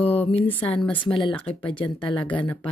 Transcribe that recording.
So, minsan mas malalaki pa dyan talaga na.